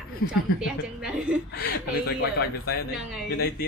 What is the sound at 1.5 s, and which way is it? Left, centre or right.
Speech, left.